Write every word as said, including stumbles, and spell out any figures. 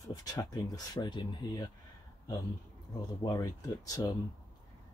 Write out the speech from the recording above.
of tapping the thread in here. Um, rather worried that um,